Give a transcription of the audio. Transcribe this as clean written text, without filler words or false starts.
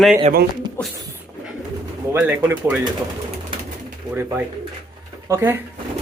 নাই এবং মোবাইল এখনই পড়ে যেত। ওরে ভাই, ওকে।